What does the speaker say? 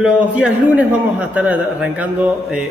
Los días lunes vamos a estar arrancando.